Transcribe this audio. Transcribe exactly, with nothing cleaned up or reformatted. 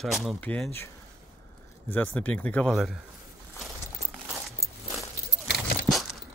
Czarną pięć. Zacny, piękny kawaler.